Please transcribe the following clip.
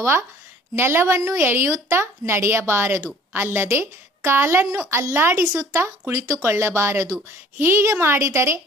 ನೆಲವನ್ನು ಎಳೆಯುತ್ತಾ ನಡೆಯಬಾರದು. ಅಲ್ಲದೆ ಕಾಲನ್ನು ಅಲ್ಲಾಡಿಸುತ್ತಾ ಕುಳಿತುಕೊಳ್ಳಬಾರದು. ಹೀಗೆ ಮಾಡಿದರೆ.